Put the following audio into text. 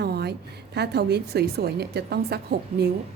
อย ถ้าทวิตสวยๆเนี่ยจะต้องสัก 6 นิ้ว